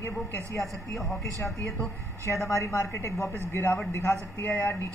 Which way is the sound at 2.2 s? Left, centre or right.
Left.